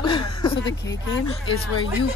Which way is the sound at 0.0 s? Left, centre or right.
Centre.